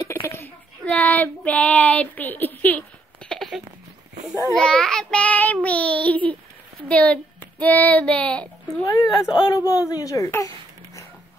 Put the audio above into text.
The baby. The baby. Do it. Why you got all the balls in your shirt?